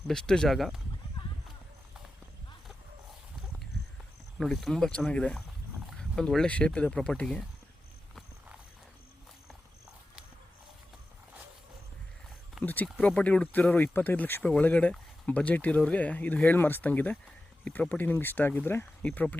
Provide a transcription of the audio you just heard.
Best ಜಾಗ ನೋಡಿ, ತುಂಬ ಚೆನ್ನಾಗಿದೆ. ಒಂದು ಒಳ್ಳೆ ಶೇಪ್ ಇದೆ ಪ್ರಾಪರ್ಟಿಗೆ. ಒಂದು ಚಿಕ್ಕ ಪ್ರಾಪರ್ಟಿ ಹುಡುಕ್ತಿರೋರು, 25 ಲಕ್ಷ ರೂಪಾಯಿ ಒಳಗಡೆ ಬಜೆಟ್ ಇರೋರಿಗೆ ಇದು ಹೇಳಿ ಮಾಡಿಸ್ದಂಗಿದೆ. ಈ ಪ್ರಾಪರ್ಟಿ ನಿಮ್ಗೆ ಇಷ್ಟ ಆಗಿದ್ದರೆ ಈ ಪ್ರಾಪರ್ಟಿ.